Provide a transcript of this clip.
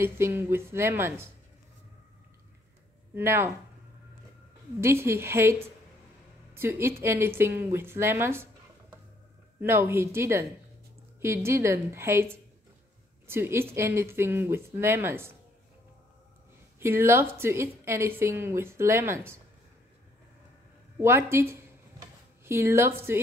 Anything with lemons. Now, did he hate to eat anything with lemons? No, he didn't. He didn't hate to eat anything with lemons. He loved to eat anything with lemons. What did he love to